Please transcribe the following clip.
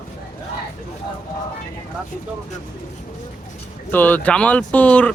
তো জামালপুর।